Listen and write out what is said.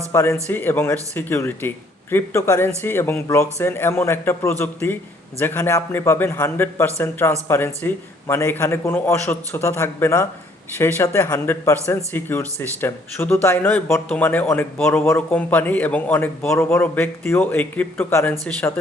Transparency এবং এর security. Cryptocurrency এবং ব্লকচেইন এমন একটা প্রযুক্তি যেখানে আপনি পাবেন 100% ট্রান্সপারেন্সি, মানে এখানে কোনো অস্বচ্ছতা থাকবে না, সেই সাথে 100% সিকিউর সিস্টেম। শুধু তাই নয়, বর্তমানে অনেক বড় বড় কোম্পানি এবং অনেক বড় বড় ব্যক্তিও এই ক্রিপ্টোকারেন্সির সাথে।